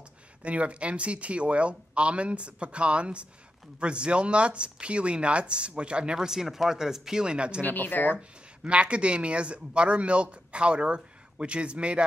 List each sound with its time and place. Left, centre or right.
0.4 s speech: right
6.1 s speech: centre
7.2 s speech: right
7.6 s speech: left
8.6 s speech: right